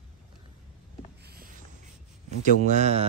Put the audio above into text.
Nói chung á.